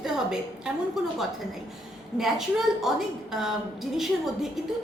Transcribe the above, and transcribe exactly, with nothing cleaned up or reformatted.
হবে এমন কোনো কথা নাই। ন্যাচারাল অনেক জিনিসের মধ্যে কিন্তু।